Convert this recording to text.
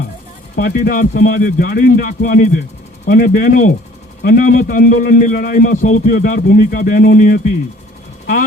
પાટીદાર સમાજે જાળવીને રાખવાની છે. અને બહેનો, અનામત આંદોલનની લડાઈમાં સૌથી વધારે ભૂમિકા બહેનોની હતી. આ.